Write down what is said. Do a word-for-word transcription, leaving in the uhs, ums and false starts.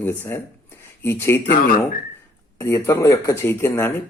కదా సార్. ఈ చైతన్యం అది ఇతరుల యొక్క చైతన్యాన్ని.